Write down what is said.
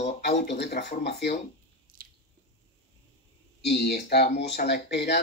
Auto de transformación y estamos a la espera.